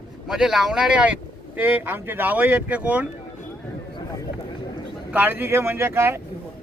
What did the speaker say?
म्हणजे लावणारे आहेत ते आमचे जावई आहेत ते कोण? काळजी घे म्हणजे काय?